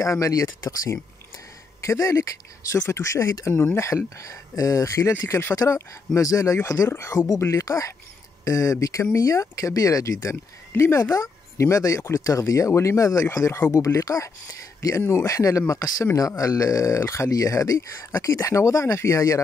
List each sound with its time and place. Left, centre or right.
0.0 s speech: left
11.1 s a sound: left
11.7 s speech: left
15.0 s speech: left